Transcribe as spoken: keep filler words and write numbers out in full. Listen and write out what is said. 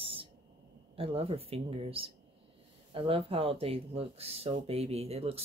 I love her fingers. I love how they look so baby. They look